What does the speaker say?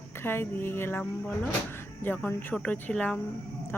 শিক্ষাই দিয়ে গেলাম বলো। যখন ছোট ছিলাম।